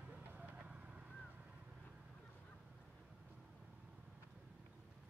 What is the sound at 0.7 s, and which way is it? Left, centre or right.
Vehicle, centre.